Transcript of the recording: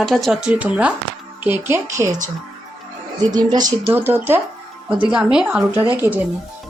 ডাঁটা চচ্চড়ি তোমরা কে কে খেয়েছো? যে ডিমটা সিদ্ধ হতে হতে ওদিকে আমি আলুটাকে কেটে নিই।